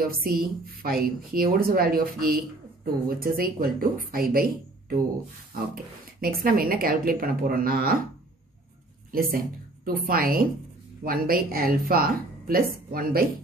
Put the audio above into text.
Of C 5. Here what is the value of A? 2, which is equal to 5 by 2. Okay. Next நம்ம என்ன calculate பண்ண போறோம்னா, listen, to find 1 by alpha plus 1 by